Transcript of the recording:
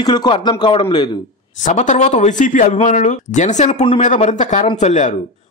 అర్థం కావడం లేదు. సభ తర్వాత వైసీపీ అభిమానులు జనసేన పుండు మీద మరింత కారం చల్లారు.